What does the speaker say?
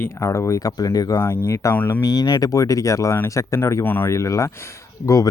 അവിടെ പോയി കപ്പലണ്ടിയൊക്കെ വാങ്ങി ടൗണിൽ മെയിനായിട്ട് പോയിട്ടിരിക്കാറുള്ളതാണ് ശക്തന്റെ അവിടേക്ക് പോണ വഴിയിലുള്ള ഗോപുരം.